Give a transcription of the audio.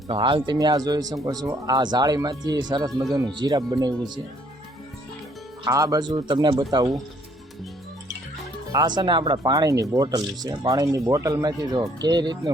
તો હાલ તમે આ જોઈ શકો છો, આ જાળીમાંથી સરસ મજાનું જીરાફ બનાવ્યું છે. આ બાજુ તમને બતાવું, આ છે ને આપણા પાણીની બોટલ છે. પાણીની બોટલમાંથી જો કઈ રીતનું.